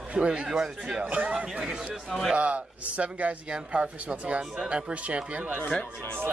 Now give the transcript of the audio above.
Wait, you are the TO. 7 guys again, Power Fist Meltagun, Emperor's Champion. Okay.